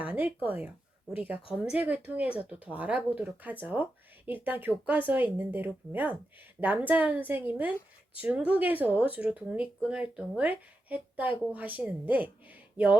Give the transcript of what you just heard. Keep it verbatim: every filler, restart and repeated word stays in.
않을 거예요. 우리가 검색을 통해서 또 더 알아보도록 하죠. 일단 교과서에 있는 대로 보면 남자현 선생님은 중국에서 주로 독립군 활동을 했다고 하시는데.